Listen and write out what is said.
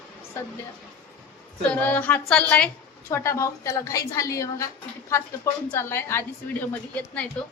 सध्या. तर हा चाललाय छोटा भाऊ, त्याला घाई झाली आहे बघा किती फास्ट पळून चाललाय. आधीच व्हिडिओ मध्ये येत नाही तो.